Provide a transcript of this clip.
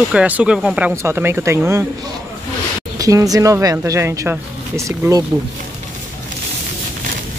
Açúcar eu vou comprar um só também, que eu tenho um. R$15,90, gente, ó. Esse globo.